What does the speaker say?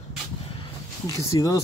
You can see those.